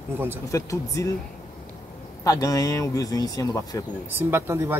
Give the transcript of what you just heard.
M konn sa. Nou fè tout dil, pa gen anyen ou bezwen isi an nou pap fè pou ou. Si m pa t tande pale.